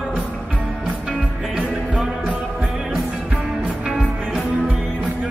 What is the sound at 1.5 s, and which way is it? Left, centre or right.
Music, centre.